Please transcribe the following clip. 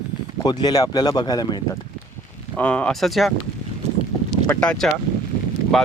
खोदलेल्या आपल्याला बघायला मिळतात. असंच ह्या पटाच्या.